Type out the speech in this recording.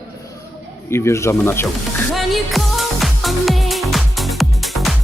I wjeżdżamy na ciągnik. When you call on me.